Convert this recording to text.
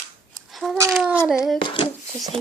하나를 골라주세요.